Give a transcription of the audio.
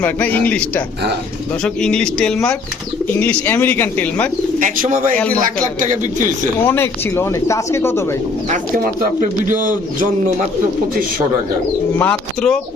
না ইংলিশটা? হ্যাঁ। দর্শক, English tailmark, English American tailmark. এক সময় ভাই এটি লাখ লাখ টাকা বিক্রি হয়েছে। অনেক ছিল, অনেক। তা আজকে কত ভাই? আজকে মাত্র আপনার ভিডিওর জন্য মাত্র 2500 টাকা। মাত্র।